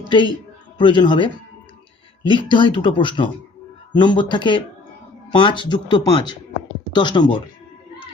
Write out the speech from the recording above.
ক্ষেত্রেই প্রয়োজন হবে। লিখতে হয় দুটো প্রশ্ন, নম্বর থাকে 5 যুক্ত 5, 10 নম্বর।